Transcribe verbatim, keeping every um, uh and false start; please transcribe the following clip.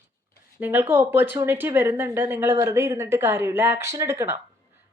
നിങ്ങൾക്ക് ഓപ്പർച്യൂണിറ്റി വരുന്നുണ്ട്, നിങ്ങൾ വെറുതെ ഇരുന്നിട്ട് കാര്യമില്ല, ആക്ഷൻ എടുക്കണം.